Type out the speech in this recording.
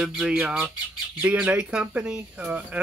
The DNA company,